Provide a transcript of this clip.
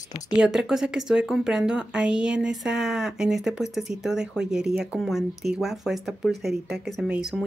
Y otra cosa que estuve comprando ahí en este puestecito de joyería como antigua fue esta pulserita que se me hizo muy